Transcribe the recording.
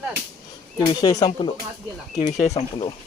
की विषय संपलो, की विषय संपलो.